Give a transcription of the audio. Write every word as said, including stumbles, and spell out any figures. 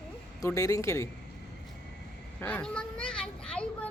तू daring केली. हां. आणि मग ना आई.